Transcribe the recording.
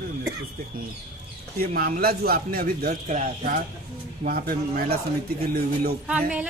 ये मामला जो आपने अभी दर्ज कराया था, वहाँ पे महिला समिति के भी लोग हाँ, महिला।